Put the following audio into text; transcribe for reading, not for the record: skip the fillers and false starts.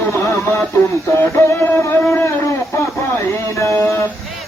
मामा तुमचा डोळा भरून रूप पाहिन.